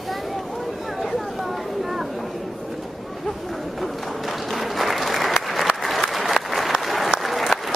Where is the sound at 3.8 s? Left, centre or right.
Centre.